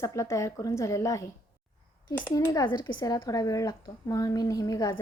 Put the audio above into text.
आपला तयार करून झालेला आहे. किसणीने गाजर किसायला थोडा वेळ लागतो, म्हणून मी नेहमी गाजर.